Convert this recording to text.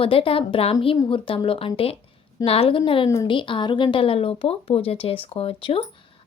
మొదట బ్రాహ్మీ ముహూర్తంలో అంటే 4:30 నుండి 6 గంటల లోపు పూజ చేసుకోవచ్చు.